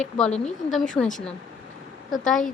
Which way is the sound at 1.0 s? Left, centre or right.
Centre.